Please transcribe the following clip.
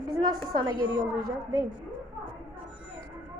Biz nasıl sana geri yollayacağız beyim?